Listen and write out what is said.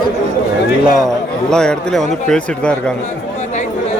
எல்லா இடத்துலையும் வந்து பேசிட்டு தான் இருக்காங்க.